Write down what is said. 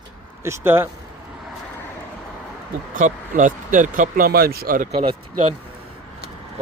İşte bu lastikler kaplamaymış, arka lastikler.